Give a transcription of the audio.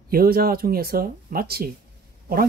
여자 중에서 마치.